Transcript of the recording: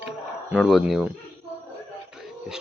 ನೋಡ್ಬೋದು ನೀವು.